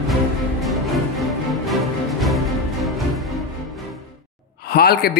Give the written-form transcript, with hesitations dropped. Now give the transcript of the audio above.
हाल के।